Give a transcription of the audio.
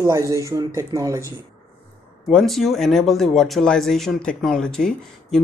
Virtualization technology. Once you enable the virtualization technology, you